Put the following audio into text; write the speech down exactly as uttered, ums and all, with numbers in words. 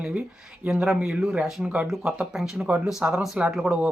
ఇవి ఇందిరమ్మ ఇల్లు, రేషన్ కార్డులు, కొత్త పెన్షన్ కార్డులు, సాధారణ స్లాట్లు కూడా.